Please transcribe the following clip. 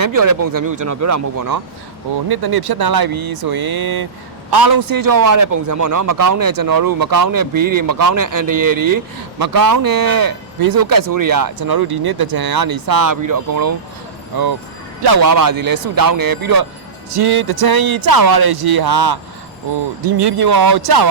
ပျော်တဲ့ပုံစံမျိုးကိုကျွန်တော်ပြောတာမဟုတ်ပေါ့နော်။ဟိုနှစ်တစ်နှစ်ဖြတ်သန်းလိုက်ပြီဆိုရင်အားလုံးဆေးကြောသွားတဲ့ပုံစံပေါ့နော်။မကောင်းတဲ့ကျွန်တော်တို့မကောင်းတဲ့ဘေးတွေမကောင်းတဲ့အန္တရာယ်တွေမကောင်းတဲ့ဘေးဆိုးကပ်ဆိုးတွေကကျွန်တော်တို့ဒီနှစ်သင်္ကြန်ကနေစပြီးတော့အကုန်လုံးဟိုပျောက်သွားပါစေလဲဆုတောင်းတယ်။ပြီးတော့ရေသင်္ကြန်ရေကျသွားတဲ့ရေဟာဟိုဒီမြေပြင်ပေါ်ကျ